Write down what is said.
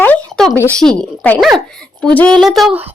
তো বেশি, তাই না? পুজো এলে তো।